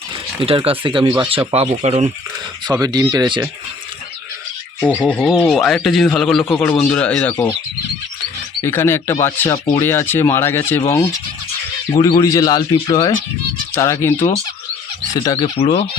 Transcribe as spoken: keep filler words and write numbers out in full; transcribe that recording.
এটার কাছ থেকে আমি বাচ্চা পাবো, কারণ সবে ডিম পেরেছে। ও হো হো, আরেকটা জিনিস ভালো করে লক্ষ্য করো বন্ধুরা, এই দেখো এখানে একটা বাচ্চা পড়ে আছে, মারা গেছে, এবং গুড়ি গুড়ি যে লাল পিঁপড়ে হয় তারা কিন্তু সেটাকে পুরো।